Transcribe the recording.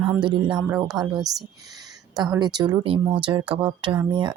আলহামদুলিল্লাহ আমরাও ভালো আছি। তাহলে চলুন এই মজার কাবাবটা আমি